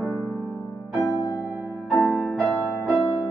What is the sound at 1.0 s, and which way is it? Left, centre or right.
Music, left.